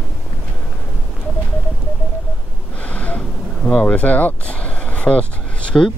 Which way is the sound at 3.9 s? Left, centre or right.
Left.